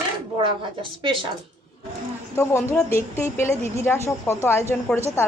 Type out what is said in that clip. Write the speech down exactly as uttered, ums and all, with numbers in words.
বড়া ভাজা স্পেশাল। তো বন্ধুরা, দেখতেই পেলে দিদিরা সব কত আয়োজন করেছে। তার।